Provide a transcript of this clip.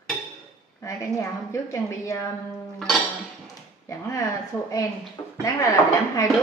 Đây cả nhà, hôm trước Trang đi dẫn Soen, đáng ra là dẫn hai đứa.